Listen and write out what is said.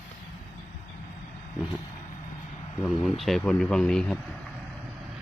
นะฮะ ฝั่งนู้นชัยพลอยู่ฝั่งนี้ครับ